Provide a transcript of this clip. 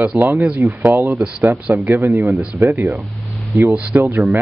As long as you follow the steps I've given you in this video, you will still dramatically